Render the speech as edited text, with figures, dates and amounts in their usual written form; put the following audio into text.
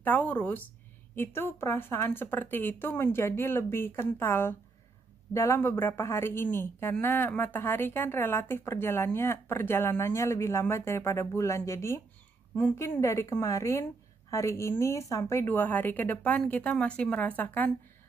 Taurus, itu perasaan seperti itu menjadi lebih kental dalam beberapa hari ini karena matahari kan relatif perjalanannya lebih lambat daripada bulan. Jadi mungkin dari kemarin, hari ini sampai 2 hari ke depan kita masih merasakan.